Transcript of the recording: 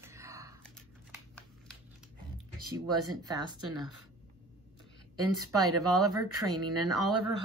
She wasn't fast enough. In spite of all of her training and all of her